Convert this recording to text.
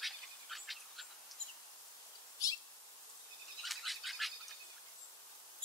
(no speech)